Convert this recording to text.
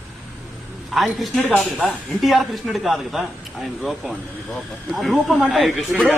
ఆయన కృష్ణుడు కాదు కదా, ఎన్టీఆర్ కృష్ణుడు కాదు కదా. ఆయన రూపం అండి, రూపం. ఆ రూపం అంటే ఆయన కృష్ణుడు. ఇప్పుడు.